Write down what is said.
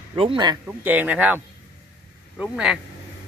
Rúng nè, rúng chèn nè, thấy không? Rúng nè.